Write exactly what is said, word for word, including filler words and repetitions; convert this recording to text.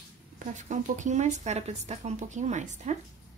Pra ficar um pouquinho mais clara, pra destacar um pouquinho mais, tá?